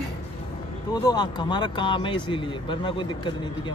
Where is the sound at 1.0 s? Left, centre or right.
Centre.